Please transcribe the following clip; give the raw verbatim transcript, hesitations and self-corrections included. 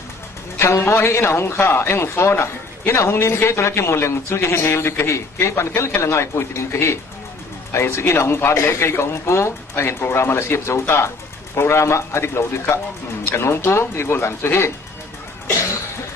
Thang bo hi ina hung kha eng phone a ina hung nin ke to la ki mo leng chu hi nil di ka hi ke pan khel khel ngai pui tin ka hi ai chu ina hung phat le ke ka um pu a hin program la siap zo ta program adik lo di kha kan hung pu di go lan chu hi.